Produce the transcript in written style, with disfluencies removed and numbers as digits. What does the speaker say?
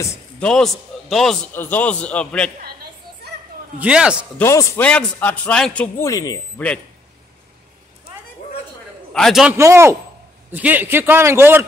Those, блядь. Yes, those fags are trying to bully me, блядь. I don't know. He coming over.